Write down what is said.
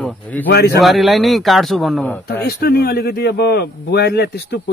बुहारीलाई नै काट्छु भन्नुभयो। तर यस्तो नि अलिकति अब बुहारीलाई त्यस्तो।